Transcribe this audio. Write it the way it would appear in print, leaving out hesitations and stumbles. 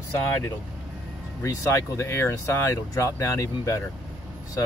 Outside, it'll recycle the air inside, it'll drop down even better. So.